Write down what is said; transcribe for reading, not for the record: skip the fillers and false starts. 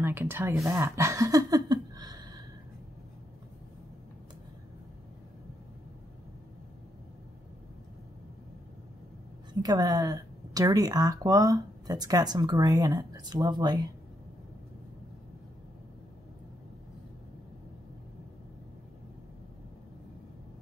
I can tell you that. Think of a dirty aqua that's got some gray in it. It's lovely.